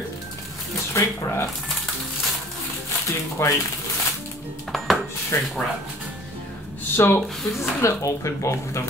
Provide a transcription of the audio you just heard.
The shrink wrap didn't quite shrink wrap. So we're just going to open both of them.